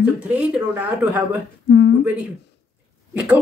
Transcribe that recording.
Zum Treten Rollator habe. Und wenn ich koche.